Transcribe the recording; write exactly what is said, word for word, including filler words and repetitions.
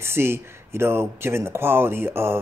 C, you know, given the quality of